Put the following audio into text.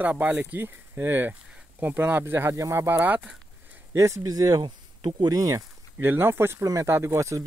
Trabalho aqui, comprando uma bezerradinha mais barata. Esse bezerro tucurinha, ele não foi suplementado igual esses